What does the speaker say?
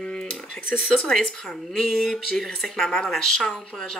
Fait que c'est ça, on allait se promener, puis j'ai resté avec ma mère dans la chambre pour.